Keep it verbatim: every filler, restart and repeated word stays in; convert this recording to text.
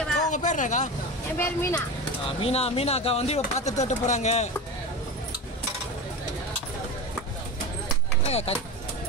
உங்க பேர் என்னக்கா? என் பேர் மீனா. மீனா. மீனா அக்கா வந்து இப்போ பாத்திரத்தை வெட்ட போறாங்க.